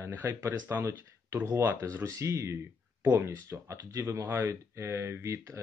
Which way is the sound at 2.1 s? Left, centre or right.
Right.